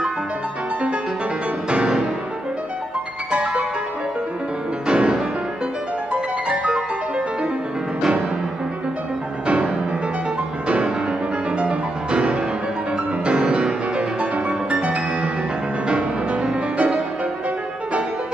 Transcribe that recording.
(no speech)